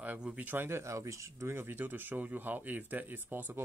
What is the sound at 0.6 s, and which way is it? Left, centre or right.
Speech, right.